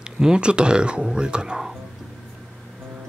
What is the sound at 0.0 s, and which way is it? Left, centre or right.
Speech, centre.